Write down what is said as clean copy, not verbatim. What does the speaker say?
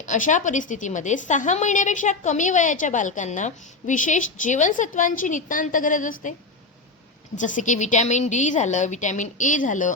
अशा परिस्थितीमध्ये 6 महिन्यापेक्षा कमी वयाच्या बालकांना विशेष जीवनसत्वांची नितांत गरज असते, जसे की व्हिटॅमिन डी झालं, व्हिटॅमिन ए झालं.